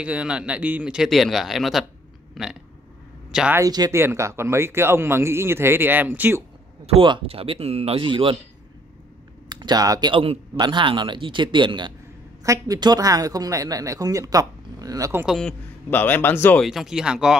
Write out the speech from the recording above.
lại đi chê tiền cả, em nói thật. Này, chả ai đi chê tiền cả. Còn mấy cái ông mà nghĩ như thế thì em chịu thua, chả biết nói gì luôn. Chả cái ông bán hàng nào lại đi chê tiền cả. Khách chốt hàng lại không nhận cọc, lại không bảo em bán rồi trong khi hàng có.